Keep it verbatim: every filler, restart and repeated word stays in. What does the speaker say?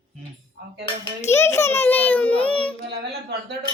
ಹ್ಮ್. ಅವಕ್ಕೆಲ್ಲ ಕೇಳ್ತಾನಲ್ಲ ಇವ್ನು. ಅವೆಲ್ಲ ದೊಡ್ಡ ದೊಡ್ಡ.